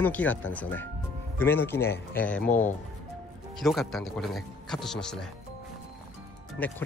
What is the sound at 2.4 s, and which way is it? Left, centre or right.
Speech, left.